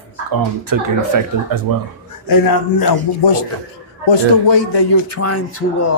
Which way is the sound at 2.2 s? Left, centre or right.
Left.